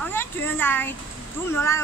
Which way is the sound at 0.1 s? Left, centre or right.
Centre.